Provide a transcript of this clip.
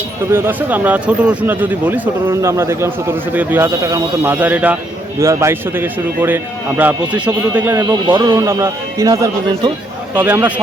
তো প্রিয় দর্শক, আমরা ছোটো রসুনটা যদি বলি, ছোটো রসুনটা আমরা দেখলাম 1700 থেকে 2000 টাকার মতন, মাঝারিটা 2200 থেকে শুরু করে আমরা 2500 পর্যন্ত দেখলাম এবং বড় রসুন আমরা 3000 পর্যন্ত। তবে আমরা।